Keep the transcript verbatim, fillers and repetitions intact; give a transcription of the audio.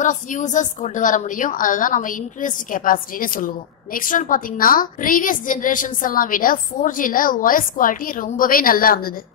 Of users கொண்டு வர முடியும். அதுதான் நம்ம இன்க்ரீஸ்ட் கெப்பாசிட்டின்னு சொல்லுவோம். நெக்ஸ்ட் ஒன் பார்த்தீங்கன்னா ப்ரீவியஸ் ஜென்ரேஷன்ஸ் எல்லாம் விட ஃபோர் ஜில வாய்ஸ் குவாலிட்டி ரொம்பவே நல்லா இருந்தது.